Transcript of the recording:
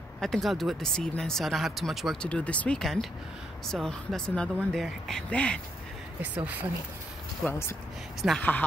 I think I'll do it this evening so I don't have too much work to do this weekend. So that's another one there. And then it's so funny. Well, it's not haha.